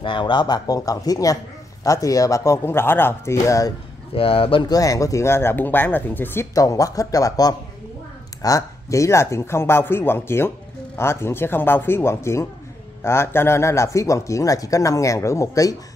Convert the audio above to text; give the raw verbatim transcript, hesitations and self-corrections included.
Nào đó bà con cần thiết nha. Đó thì bà con cũng rõ rồi. Thì bên cửa hàng của Thiện là buôn bán là Thiện sẽ ship toàn quốc hết cho bà con. Đó, chỉ là Thiện không bao phí vận chuyển. Đó, Thiện sẽ không bao phí vận chuyển. Đó, cho nên là phí vận chuyển là chỉ có năm ngàn rưỡi một ký.